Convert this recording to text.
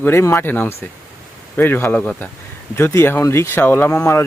করে মাঠে নামছে, বেশ ভালো কথা। যদি এখন রিক্সাওয়ালা মামারা।